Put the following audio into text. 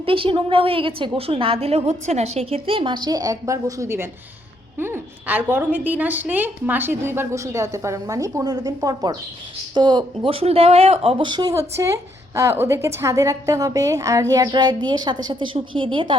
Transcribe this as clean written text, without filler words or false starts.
বেশি নোংরা হয়ে গেছে, গোসল না দিলে হচ্ছে না, সেক্ষেত্রে মাসে একবার গোসল দিবেন। আর গরমের দিন আসলে মাসে দুইবার গোসল দেওয়াতে পারেন, মানে 15 দিন পর পর। তো গোসল দেওয়ায় অবশ্যই হচ্ছে ওদেরকে ছাদে রাখতে হবে, আর হেয়ার ড্রায়ার দিয়ে সাথে সাথে শুকিয়ে দিয়ে।